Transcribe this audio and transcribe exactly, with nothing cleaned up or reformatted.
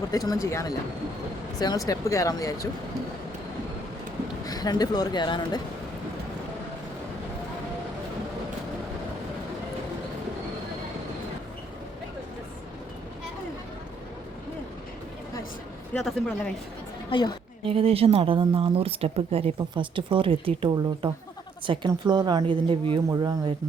പ്രത്യേകിച്ചൊന്നും ചെയ്യാനില്ല. സോ ഞങ്ങൾ സ്റ്റെപ്പ് കയറാമെന്ന് വിചാരിച്ചു. രണ്ട് ഫ്ലോർ കയറാനുണ്ട്. ഇതത്ര സിമ്പിളല്ല ഗൈസ്. അയ്യോ. ഏകദേശം നടന്ന് നാനൂറ് സ്റ്റെപ്പ് കയറിയപ്പോൾ ഫസ്റ്റ് ഫ്ലോർ എത്തിയിട്ടേ ഉള്ളൂ കേട്ടോ. സെക്കൻഡ് ഫ്ലോറാണ് ഇതിന്റെ വ്യൂ മുഴുവൻ വരുന്നത്.